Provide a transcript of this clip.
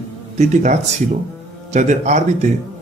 তিনটি গাছ ছিল যাদের আরবিতে